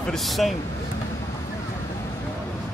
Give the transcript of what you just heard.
For the Saints.